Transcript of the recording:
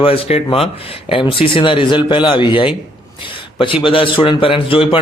સ્ટેટમાં એમસીસીના રિઝલ્ટ પહેલાં આવી જાય, પછી બધા સ્ટુડન્ટ પેરેન્ટ્સ જોઈ પણ.